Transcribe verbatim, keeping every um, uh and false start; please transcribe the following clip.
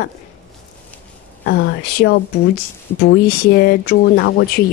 呃，需要补补一些猪拿过去。